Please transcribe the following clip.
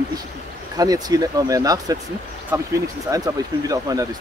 Ich kann jetzt hier nicht noch mehr nachsetzen, habe ich wenigstens eins, aber ich bin wieder auf meiner Distanz.